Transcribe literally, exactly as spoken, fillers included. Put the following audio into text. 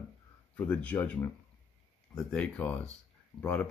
for the judgment that they caused, brought upon.